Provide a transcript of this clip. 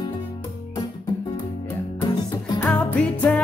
Yeah, I said I'll be down.